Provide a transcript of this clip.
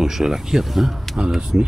Schon lackiert, ne? Alles nicht.